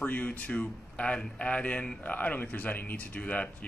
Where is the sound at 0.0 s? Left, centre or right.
Left.